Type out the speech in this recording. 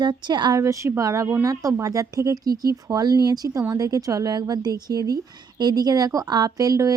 যাচ্ছে, আর বেশি বাড়াবো না। তো বাজার থেকে কি কি ফল নিয়েছি তোমাদেরকে চলো একবার দেখিয়ে দিই। এইদিকে দেখো আপেল রয়েছে।